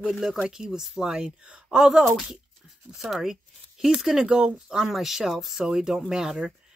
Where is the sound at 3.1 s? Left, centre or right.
Centre.